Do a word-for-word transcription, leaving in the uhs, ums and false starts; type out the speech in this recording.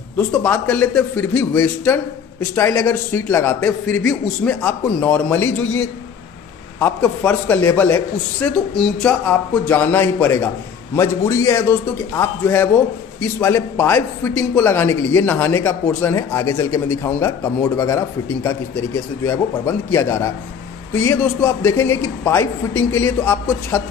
दोस्तों बात कर लेते हैं, फिर भी वेस्टर्न स्टाइल अगर सीट लगाते हैं फिर भी उसमें आपको नॉर्मली जो ये आपका फर्श का लेवल है उससे तो ऊंचा आपको जाना ही पड़ेगा। मजबूरी ये है दोस्तों कि आप जो है वो इस वाले पाइप फिटिंग को लगाने के लिए, ये नहाने का पोर्शन है, आगे चल के मैं दिखाऊंगा कमोड वगैरह फिटिंग का किस तरीके से जो है वो प्रबंध किया जा रहा है। तो ये दोस्तों आप देखेंगे कि पाइप फिटिंग के लिए तो आपको छत